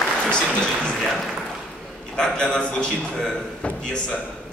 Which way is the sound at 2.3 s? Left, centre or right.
Centre.